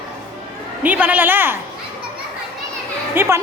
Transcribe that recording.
நீ பண்ணலல? நீ பண்ண.